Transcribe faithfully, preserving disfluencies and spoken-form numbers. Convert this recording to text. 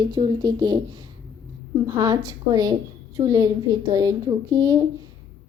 চুলটিকে ভাঁজ করে চুলের ভিতরে ঢুকিয়ে।